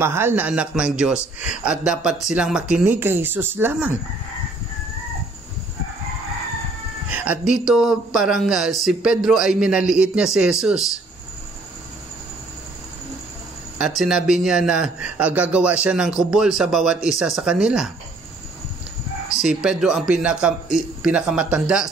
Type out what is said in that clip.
Mahal na anak ng Diyos at dapat silang makinig kay Jesus lamang. At dito parang si Pedro ay minaliit niya si Jesus. At sinabi niya na gagawa siya ng kubol sa bawat isa sa kanila. Si Pedro ang pinakamatanda.